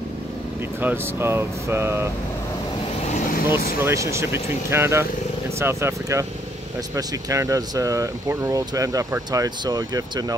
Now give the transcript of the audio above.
Because of the close relationship between Canada and South Africa, especially Canada's important role to end apartheid, so a gift to